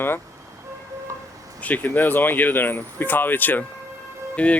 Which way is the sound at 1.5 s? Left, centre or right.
Left.